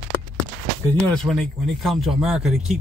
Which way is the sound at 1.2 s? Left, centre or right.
Centre.